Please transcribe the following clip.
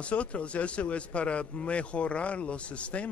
Nosotros eso es para mejorar los sistemas.